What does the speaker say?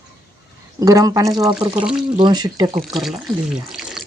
गरम पाण्याचा वापर करून 2 शिट्ट्या कुकरला देऊया.